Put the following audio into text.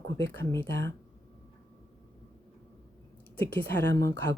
고백합니다. 특히 사람은 과거